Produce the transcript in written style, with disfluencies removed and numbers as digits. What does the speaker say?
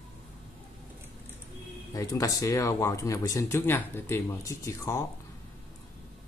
Đây, chúng ta sẽ vào trong nhà vệ sinh trước nha, để tìm chiếc chìa khóa.